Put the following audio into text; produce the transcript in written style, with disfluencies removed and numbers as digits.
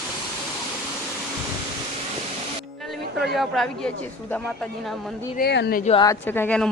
મિત્રો, જો આપણે આવી ગયા છીએ સુધા માતાજીના મંદિરે અને જો આ છે કંઈક એનું.